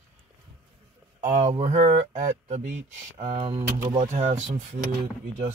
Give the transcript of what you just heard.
We're here at the beach. We're about to have some food. We just